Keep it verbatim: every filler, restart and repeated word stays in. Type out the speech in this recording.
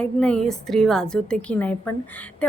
माहीत नाही स्त्री वाजवते की नाही, पण त्या.